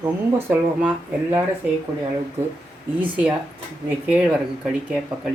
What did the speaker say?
ரொம்ப சுலபமாக எல்லாரும் செய்யக்கூடிய அளவுக்கு ஈஸியாக இந்த கேழ்வரகு களி, கேப்பக்களி.